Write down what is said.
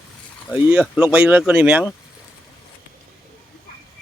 เอ้ย ลงไปเลิกกว่านี้แมง